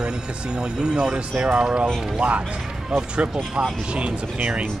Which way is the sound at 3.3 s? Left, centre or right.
Centre.